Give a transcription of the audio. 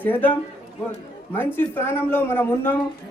చేద్దాం. మంచి స్థానంలో మనం ఉన్నాము.